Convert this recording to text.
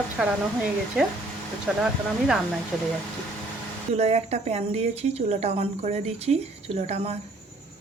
ছাড়ানো হয়ে গেছে। তো চলো এখন আমি রান্নায় চলে যাচ্ছি। চুলোয় একটা প্যান দিয়েছি, চুলোটা অন করে দিচ্ছি। চুলোটা আমার